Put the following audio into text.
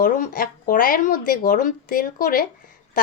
এক কড়াইয়ের মধ্যে গরম তেল করে।